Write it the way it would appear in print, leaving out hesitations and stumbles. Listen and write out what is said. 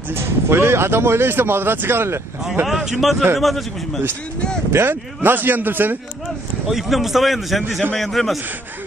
Öyle adam öyle işte madra çıkar öyle. Kim madra, ne madra çıkmışım ben? İşte. Ben nasıl yendim seni? O ipne Mustafa yendi, sen değil, sen ben yendiremezsin.